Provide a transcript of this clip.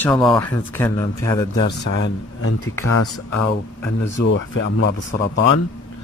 شاء الله راح نتكلم في هذا الدرس عن انتكاس أو النزوح في أمراض السرطان.